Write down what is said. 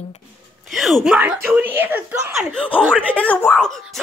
My 2DS is gone! Hold in the world!